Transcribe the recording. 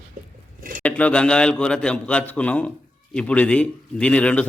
ప్లేట్లో గంగావాయల కూర తెంపుకొచ్చుకున్నాం. ఇప్పుడు ఇది దీన్ని రెండు.